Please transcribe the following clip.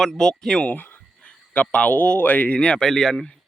ตบุ๊กหิ้ว กระเป๋าไอ้เนี่ยไปเรียน